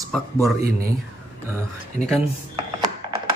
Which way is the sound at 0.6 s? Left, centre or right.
Right.